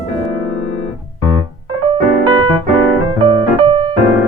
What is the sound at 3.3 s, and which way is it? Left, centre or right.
Music, centre.